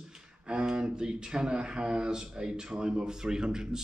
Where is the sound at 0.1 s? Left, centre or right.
Right.